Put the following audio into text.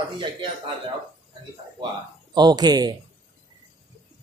ที่ยายแก้วตันแล้ว อันนี้สายกว่า โอเค